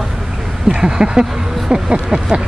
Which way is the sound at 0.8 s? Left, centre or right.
Centre.